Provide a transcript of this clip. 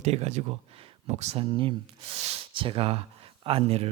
돼가지고 목사님, 제가 아내를